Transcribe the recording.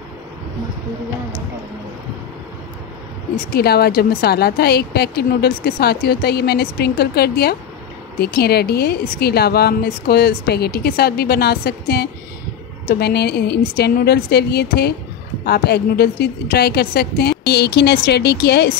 इसके अलावा जो मसाला था एक पैकेट नूडल्स के साथ ही होता है, ये मैंने स्प्रिंकल कर दिया। देखें रेडी है। इसके अलावा हम इसको स्पैगेटी के साथ भी बना सकते हैं। तो मैंने इंस्टेंट नूडल्स ले लिए थे, आप एग नूडल्स भी ट्राई कर सकते हैं। ये एक ही नेस्ट रेडी किया है।